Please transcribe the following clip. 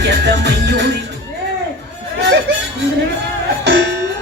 ಎದ್ದ ಮಯೂರಿ.